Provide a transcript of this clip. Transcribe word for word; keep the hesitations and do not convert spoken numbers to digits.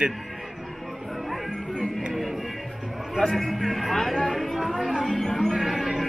Gracias.